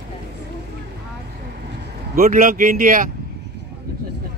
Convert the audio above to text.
Good luck India.